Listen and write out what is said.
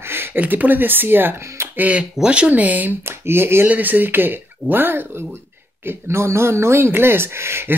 El tipo le decía, "What's your name?" Y él le decía que, "What?" No, no, no inglés.